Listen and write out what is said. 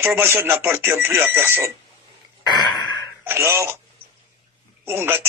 L'information n'appartient plus à personne. Alors, on.